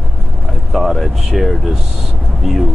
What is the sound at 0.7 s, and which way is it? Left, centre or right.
Speech, centre.